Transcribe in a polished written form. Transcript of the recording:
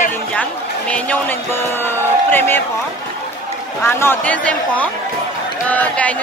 Lyndiane, mais ñëw nañ ba premier pont, ah non, deuxième pont. Gars yi.